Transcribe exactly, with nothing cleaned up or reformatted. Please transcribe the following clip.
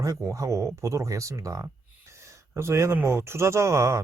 하고 하고 보도록 하겠습니다. 그래서 얘는 뭐 투자자가